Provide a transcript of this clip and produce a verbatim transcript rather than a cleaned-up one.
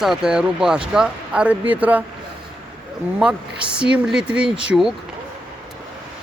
Рубашка арбитра Максим Литвинчук.